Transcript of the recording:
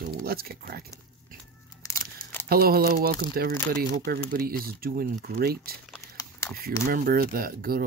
So let's get cracking. Hello, hello, welcome to everybody. Hope everybody is doing great. If you remember that good